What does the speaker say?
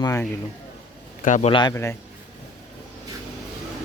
มาอยู่ลุง ก็บ่หลายปานใด